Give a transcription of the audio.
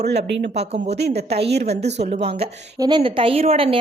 பொருள் அப்படின்னு பார்க்கும்போது இந்த தயிர் வந்து சொல்லுவாங்க. ஏன்னா இந்த தயிரோட